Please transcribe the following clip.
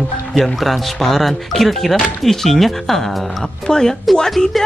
yang transparan. Kira-kira isinya apa ya? Wadidaw.